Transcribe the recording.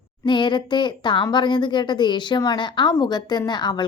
നേരത്തെ താൻ പറഞ്ഞത് കേട്ട ദേഷ്യമാണ് ആ മുഖത്തെന്ന് അവൾ.